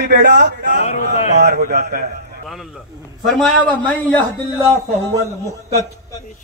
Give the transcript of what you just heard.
बेड़ा पार हो जाता है। फरमाया व मैं यहदिल्लाह फहुवल मुहतद।